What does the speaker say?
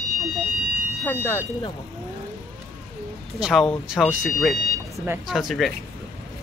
喷的这个叫什么？ Chelsea Red。是咩？ Chelsea Red。